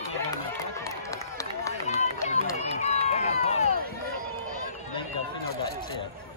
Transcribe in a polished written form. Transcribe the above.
I think Delfino got tipped.